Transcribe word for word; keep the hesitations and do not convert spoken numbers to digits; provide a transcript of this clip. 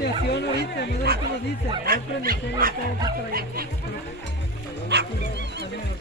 Premiación ahorita, más ahorita nos dice, hay premiación y ahorita vamos a ir para allá.